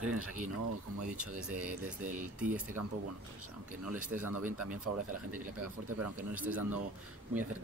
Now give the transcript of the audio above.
Greens aquí, ¿no? Como he dicho, desde el tee este campo, bueno, pues aunque no le estés dando bien, también favorece a la gente que le pega fuerte, pero aunque no le estés dando muy acertado.